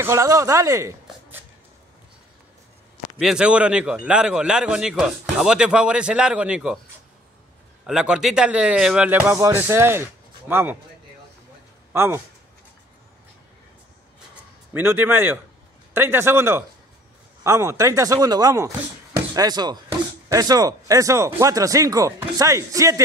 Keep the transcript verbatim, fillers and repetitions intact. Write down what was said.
Con la dos, dale. Bien seguro, Nico. Largo, largo, Nico. A vos te favorece largo, Nico. A la cortita le, le va a favorecer a él. Vamos. Vamos. Minuto y medio. treinta segundos. Vamos, treinta segundos, vamos. Eso, eso, eso. cuatro, cinco, seis, siete.